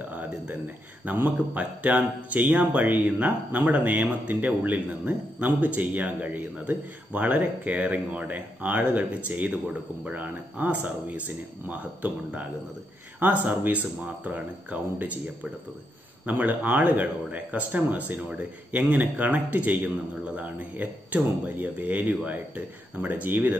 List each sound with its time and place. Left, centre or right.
0.0 s speech: right
16.3 s speech: right